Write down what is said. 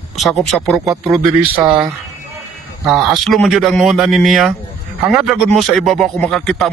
Sakop sa Puro 4 diri sa Aslo man jud ang noon ani niya. Hangad ra gud mo sa ibabaw kung makakita.